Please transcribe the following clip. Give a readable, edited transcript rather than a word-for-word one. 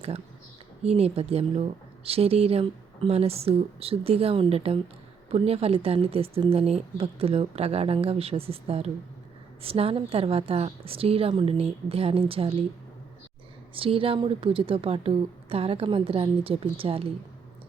ఈ నేపథ్యంలో శరీరం, మనస్సు శుద్ధిగా ఉండటం పుణ్య ఫలితాన్ని తెస్తుందని భక్తులు ప్రగాఢంగా విశ్వసిస్తారు. స్నానం తర్వాత శ్రీరాముడిని ధ్యానించాలి. శ్రీరాముడి పూజతో పాటు తారక మంత్రాన్ని జపించాలి.